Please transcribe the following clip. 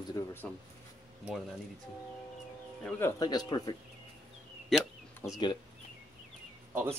It over some more than I needed to. There we go. I think that's perfect. Yep, let's get it. Oh, this.